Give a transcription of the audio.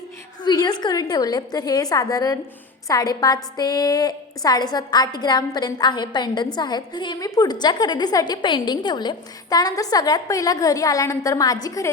Videos करून ठेवले. तर हे साधारण 5.5 ते 7.5 8 ग्रॅमपर्यंत आहे, पेंडन्ट्स आहेत. तर हे मी पुढच्या खरेदीसाठी पेंडिंग ठेवले. त्यानंतर सगळ्यात पहिला घरी आल्यानंतर माझी खरेदी.